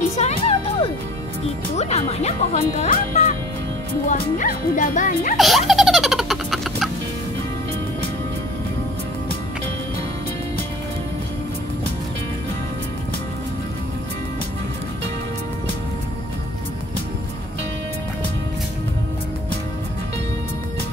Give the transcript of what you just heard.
Di sana tuh, itu namanya pohon kelapa. Buahnya udah banyak ya.